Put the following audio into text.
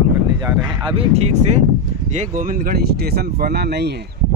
करने जा रहे हैं। अभी ठीक से ये गोविंदगढ़ स्टेशन बना नहीं है।